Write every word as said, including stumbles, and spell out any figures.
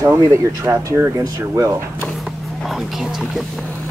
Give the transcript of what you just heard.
Tell me that you're trapped here against your will. Oh, you can't take it.